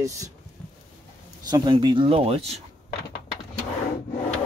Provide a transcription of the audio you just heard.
Is something below it.